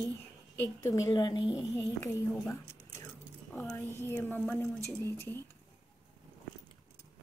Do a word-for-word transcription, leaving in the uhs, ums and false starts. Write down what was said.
एक तो मिल रहा नहीं है, यहीं कहीं होगा। और ये मम्मा ने मुझे दी थी।